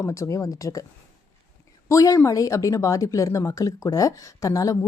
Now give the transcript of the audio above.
கமெண்ட்ஸுமே வந்துட்டு இருக்கு. புயல் மழை அப்படின்னு பாதிப்புல இருந்த மக்களுக்கு கூட தன்னால்.